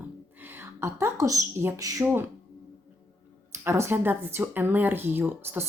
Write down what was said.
А також, якщо розглядати цю енергію стосовно